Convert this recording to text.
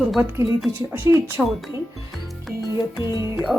सुरुवात केली. तिची अशी इच्छा होती की ती.